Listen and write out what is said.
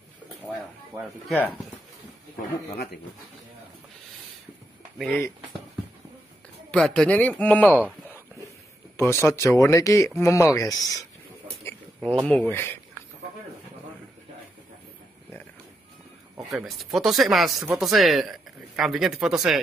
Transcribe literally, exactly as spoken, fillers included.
Poel, poel tiga. Gemuk banget ini. Nih badannya ini memel. Basa Jawane iki memel, guys. Lemu. Ya. Oke, Mas. Foto sik, Mas. Foto sik. Kambingnya di foto sik.